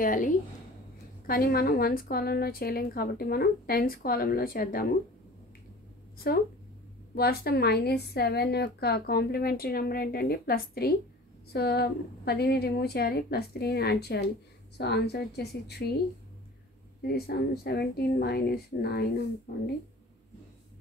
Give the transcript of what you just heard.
చేయాలి, కానీ మనం వన్స్ కాలంలో చేయలేం కాబట్టి మనం టెన్స్ కాలంలో చేద్దాము. So what's the -7 యొక్క కాంప్లిమెంటరీ నెంబర్ ఏంటండి? +3. సో 10ని రిమూవ్ చేయాలి, +3ని యాడ్ చేయాలి. సో ఆన్సర్ వచ్చేసి 3. ఇది సమ్ 17 - 9 అనుకోండి.